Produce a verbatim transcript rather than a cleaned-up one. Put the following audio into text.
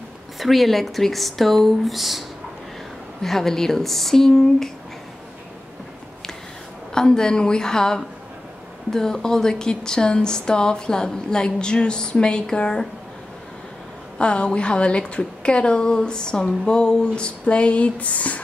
Three electric stoves. We have a little sink. And then we have the all the kitchen stuff like, like juice maker. Uh, we have electric kettles, some bowls, plates.